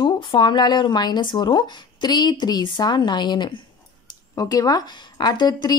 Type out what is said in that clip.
2 ஃபார்முலாலே ஒரு மைனஸ் வரும். 3 3 are 9. ஓகேவா? அடுத்து 3.